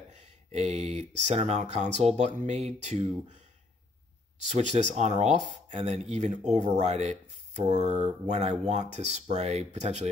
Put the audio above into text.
A center mount console button made to switch this on or off, and then even override it for when I want to spray potentially.